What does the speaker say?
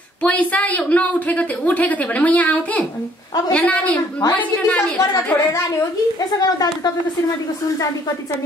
पैसा यो नउठेको थियो, उठेको थियो भने म यहाँ आउँथेँ। अब यहाँ नानी गरेर छोडेर जाने हो कि? यसो गरौँ दाजु, तपाईँको श्रीमतीको सुन चाँदी कति छ?